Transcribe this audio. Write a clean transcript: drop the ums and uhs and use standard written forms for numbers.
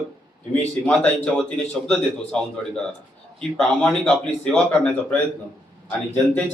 मी सीमाताईंच्या वतीने शब्द देतो सावंतवाडीकरांना की प्रामाणिक आपली सेवा करण्याचा प्रयत्न आणि जनतेच्या.